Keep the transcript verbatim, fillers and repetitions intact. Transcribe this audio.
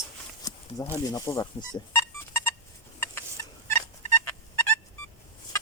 Взагалі на поверхності.